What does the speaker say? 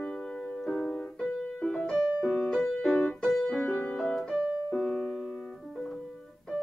(no speech)